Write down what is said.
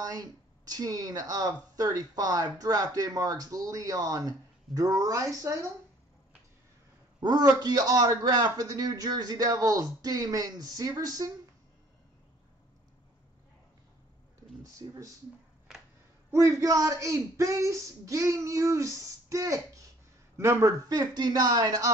19 of 35, draft day marks, Leon Draisaitl. Rookie autograph for the New Jersey Devils, Damon Severson. Damon Severson. We've got a base game used stick, numbered 59